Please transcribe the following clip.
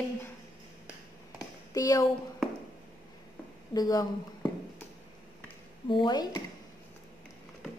Tiêu, đường, muối.